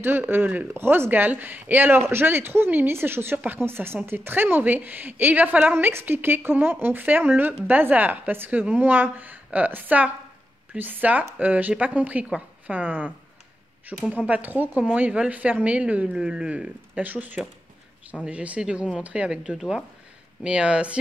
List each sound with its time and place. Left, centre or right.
0.0 s speech: right
3.3 s a woman's voice: right
5.8 s speech: right
8.5 s a woman's voice: right
14.1 s a woman's voice: right
17.0 s a woman's voice: right
19.4 s a woman's voice: centre